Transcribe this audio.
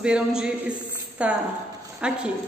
Ver onde está. Aqui.